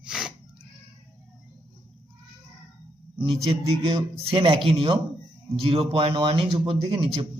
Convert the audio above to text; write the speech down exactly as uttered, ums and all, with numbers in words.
নিচের দিকে সেম একই নিয়ম, zero point one inch উপর দিকে, নিচে।